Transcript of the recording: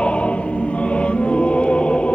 Long ago.